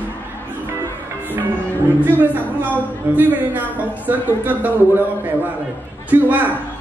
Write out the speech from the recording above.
ชื่อบริษัทของเราที่เป็นในนามของ search Google ต้องรู้แล้วว่าแปลว่าอะไร ชื่อว่า